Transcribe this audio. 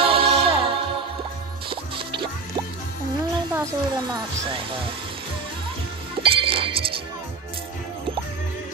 Upset. Mä taas uudemman upset.